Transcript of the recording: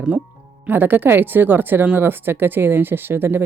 അതൊക്കെ കഴിച്ച് കുറച്ച് നേരം ഒന്ന് റെസ്റ്റൊക്കെ ചെയ്തതിന് ശേഷം ഇതെന്റെ.